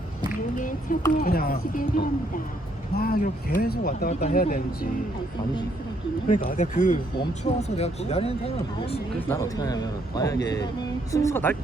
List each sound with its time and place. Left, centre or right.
0.5 s speech: left
4.1 s speech: left
4.4 s speech: left
6.4 s speech: left
9.2 s a man's voice: centre